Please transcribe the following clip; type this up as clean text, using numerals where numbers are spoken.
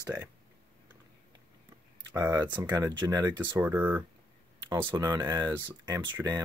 Day. It's some kind of genetic disorder, also known as Amsterdam.